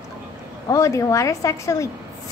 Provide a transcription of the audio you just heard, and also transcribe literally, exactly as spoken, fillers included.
Oh, the water's actually